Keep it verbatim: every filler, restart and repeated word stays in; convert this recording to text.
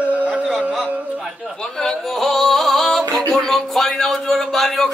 કોનો કહો ભગવાન ખોલી ના જોર બારીઓ.